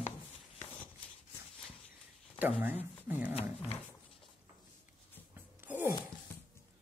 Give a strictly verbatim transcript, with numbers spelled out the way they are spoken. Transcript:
Don't mind. Oh.